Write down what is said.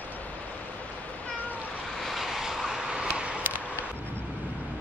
(no speech)